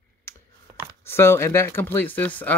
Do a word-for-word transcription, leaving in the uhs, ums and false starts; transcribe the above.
So, and that completes this. Uh,